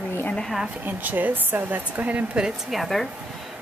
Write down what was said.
3.5 inches. So let's go ahead and put it together.